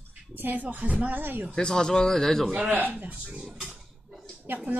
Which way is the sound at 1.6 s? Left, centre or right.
Centre.